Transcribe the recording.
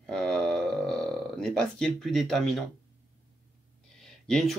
n'est pas ce qui est le plus déterminant. Il y a une chose.